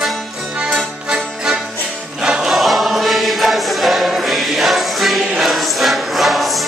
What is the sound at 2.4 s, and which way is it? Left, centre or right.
Choir, centre.